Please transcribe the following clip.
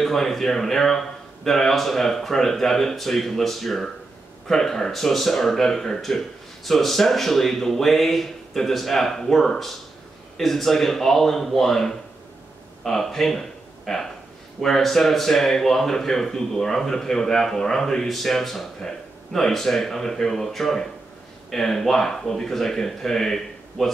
Bitcoin, Ethereum, Monero. Then I also have credit debit, so you can list your credit card, or debit card too. So essentially, the way that this app works is it's like an all-in-one payment app, where instead of saying, well, I'm going to pay with Google, or I'm going to pay with Apple, or I'm going to use Samsung Pay. No, you say, I'm going to pay with Electroneum. And why? Well, because I can pay what's